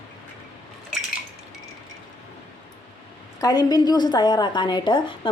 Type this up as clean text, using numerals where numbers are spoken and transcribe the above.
കരിമ്പിൻ juice തയ്യാറാക്കാനായിട്ട്.